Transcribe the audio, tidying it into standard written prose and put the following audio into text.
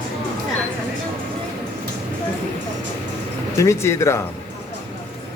재밌지 얘들아?